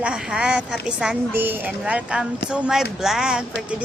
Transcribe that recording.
Lahat. Happy Sunday and welcome to my vlog for today.